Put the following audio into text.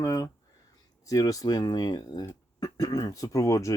Ці рослини супроводжують.